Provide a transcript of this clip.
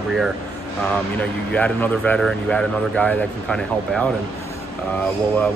Briere. You know, you add another veteran, you add another guy that can kind of help out, and we'll